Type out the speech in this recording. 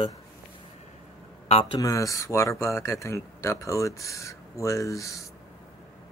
Optimus Waterblock, I think Da Poets was